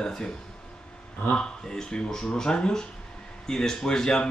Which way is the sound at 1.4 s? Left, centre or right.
Centre.